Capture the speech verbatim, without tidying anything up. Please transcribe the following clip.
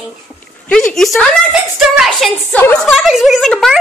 You started. I'm not the Russian song. He was flapping his wings like a bird.